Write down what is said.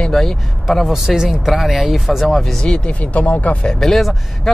Aí para vocês entrarem aí, fazer uma visita, enfim, tomar um café, beleza?